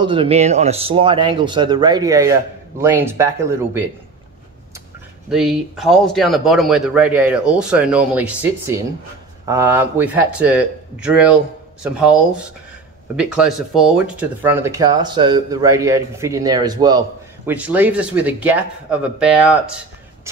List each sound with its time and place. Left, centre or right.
0.0 s speech: centre
5.3 s speech: centre